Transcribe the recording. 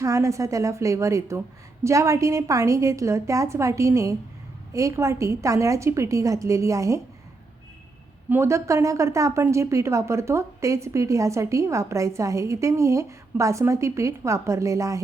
छान असा त्याला फ्लेवर येतो. ज्या वाटीने पाणी घेतलं त्याच वाटीने एक वाटी तांदळाची पिठी घातलेली आहे. मोदक करण्याकरता आपण जे पीठ वापरतो तेच पीठ ह्यासाठी वापरायचं आहे. इथे मी हे बासमती पीठ वापरलेलं आहे.